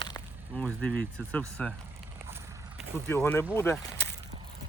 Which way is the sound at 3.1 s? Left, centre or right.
Centre.